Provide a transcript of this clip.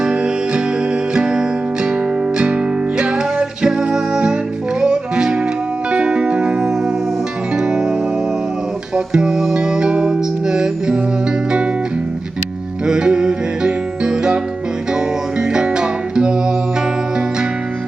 Yelken fora, fakat neden ölülerim bırakmıyor yakamda.